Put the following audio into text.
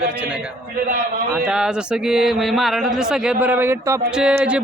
घरचे नाही काय. आता जसं की म्हणजे महाराष्ट्रातले सगळ्यात बऱ्यापैकी टॉपचे जे.